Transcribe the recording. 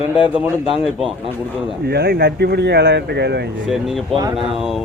2000 மட்டும் தாங்க இப்போ நான் கொடுத்துருந்தேன். எனக்கு நட்டி முடிங்க 7000 கையில் வாங்கி. சரி நீங்கள் போங்க, நான்.